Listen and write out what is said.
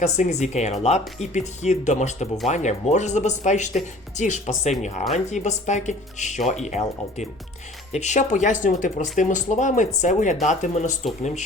ZK Rollup і підхід до масштабування може забезпечити ті ж пасивні гарантії безпеки, що і L1. Якщо пояснювати простими словами, це виглядатиме наступним.